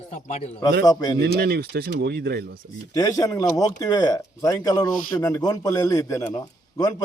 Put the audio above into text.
ಪ್ರಸ್ತಾಪ ಏನಿಲ್ಲ. ನಿನ್ನೆ ನೀವು ಸ್ಟೇಷನ್ಗೆ ಹೋಗಿದ್ರಾ ಇಲ್ವಾ ಸರ್? ಸ್ಟೇಷನ್ಗೆ ನಾವು ಹೋಗ್ತೀವಿ, ಸಾಯಂಕಾಲ ಹೋಗ್ತೀವಿ. ನಾನು ಗೋನ್ಪಲ್ಲಿಯಲ್ಲಿ ಇದ್ದೆ ನಾನು. ಗೋನ್ಪಲ್ಲಿ.